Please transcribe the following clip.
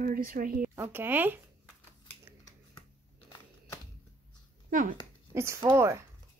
It's right here. Okay. No, it's 4.